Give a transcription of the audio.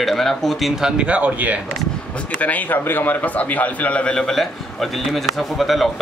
मैंने आपको वो 3 थान दिखाया और ये है बस इतना ही फैब्रिक हमारे पास अभी हाल फिलहाल अवेलेबल है। और दिल्ली में जैसा आपको पता है लॉकडाउन।